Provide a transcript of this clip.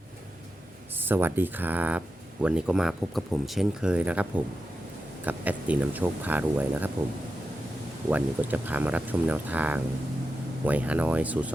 สวัสดีครับ วันนี้ก็มาพบกับผมเช่นเคยนะครับผม กับแอดตีนำโชคพารวยนะครับผม วันนี้ก็จะพามารับชมแนวทาง หวยฮานอยสูตร